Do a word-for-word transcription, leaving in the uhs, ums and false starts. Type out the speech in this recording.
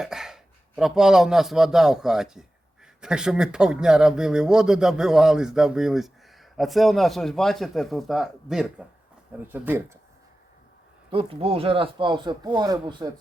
Пропала у нас вода в хаті. Так що ми півдня робили воду, добивались, добились. А це у нас, ось бачите, тут а, дирка. Короче, дирка. Тут був вже розпався погреб, усе.